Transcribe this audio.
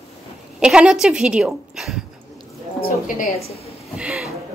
এখানে হচ্ছে ভিডিও। চোখ কেটে গেছে।